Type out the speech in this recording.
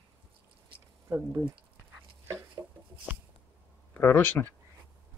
Как бы. Пророчный?